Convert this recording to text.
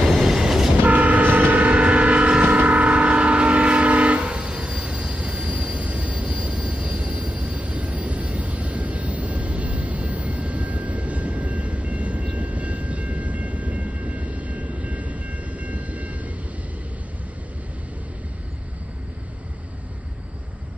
(no speech)